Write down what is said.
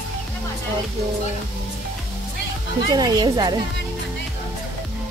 और जो ठीक है ना ये सारे।